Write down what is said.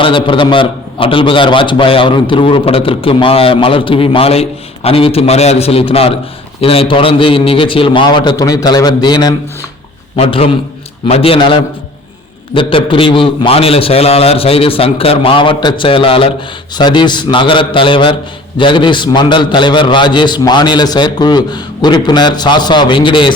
பாரத பிரதமர் அடல் பிகாரி வாஜ்பாய் அவர்களின் திருவுருவப்படத்திற்கு மலர் தூவி மாலை அணிவித்து மரியாதை செலுத்தினார். இதனைத் தொடர்ந்து இந்நிகழ்ச்சியில் மாவட்ட துணைத் தலைவர் தீனன் மற்றும் மத்திய நல திட்ட பிரிவு மாநில செயலாளர் சைதை சங்கர், மாவட்ட செயலாளர் சதீஷ், நகர தலைவர் ஜெகதீஷ், மண்டல் தலைவர் ராஜேஷ், மாநில செயற்குழு உறுப்பினர் சாசா வெங்கடேஷ்.